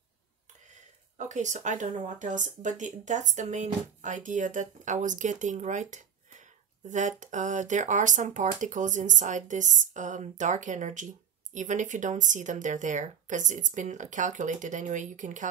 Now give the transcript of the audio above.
Okay, so I don't know what else, but that's the main idea that I was getting, right? That there are some particles inside this dark energy. Even if you don't see them, they're there, because it's been calculated anyway. You can